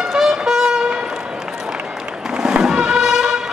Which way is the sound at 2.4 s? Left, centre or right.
Centre.